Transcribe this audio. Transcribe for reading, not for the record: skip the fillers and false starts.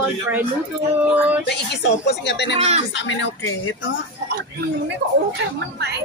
Fried noodles. Lah iki sapa sing katene mangan sakmene oke to? Ini kok oke men, Pak.